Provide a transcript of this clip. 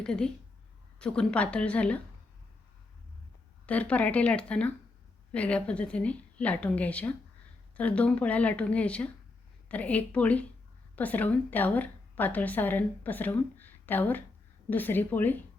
कधी चुकून पातळ झालं तर पराठे लाटताना वेगळ्या पद्धतीने लाटून घ्यायच्या. तर दोन पोळ्या लाटून घ्यायच्या. तर एक पोळी पसरवून त्यावर पातळ सारण पसरवून त्यावर दुसरी पोळी.